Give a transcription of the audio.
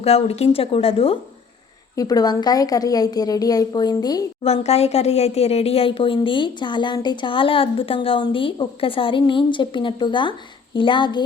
ఉడికించకూడదు. ఇప్పుడు వంకాయ కర్రీ అయితే రెడీ అయిపోయింది. వంకాయ కర్రీ అయితే రెడీ అయిపోయింది. చాలా అంటే చాలా అద్భుతంగా ఉంది. ఒక్కసారి నేను చెప్పినట్టుగా ఇలాగే.